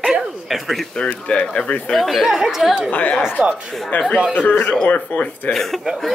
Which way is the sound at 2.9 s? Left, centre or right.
Left.